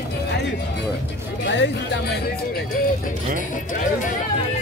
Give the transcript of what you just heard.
Wè. Ba yo isit la mwen. Hein?